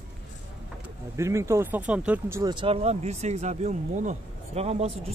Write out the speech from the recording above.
1994 жылы чыгарылган, 1.8 объем, моно. Сураган баасы.